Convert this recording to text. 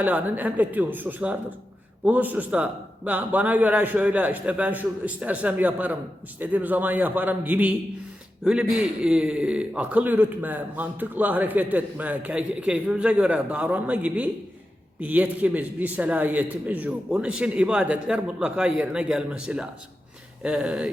Teala'nın emrettiği hususlardır. Bu hususta bana göre şöyle, işte ben şu istersem yaparım, istediğim zaman yaparım gibi böyle bir akıl yürütme, mantıkla hareket etme, keyfimize göre davranma gibi bir yetkimiz, bir selahiyetimiz yok. Onun için ibadetler mutlaka yerine gelmesi lazım.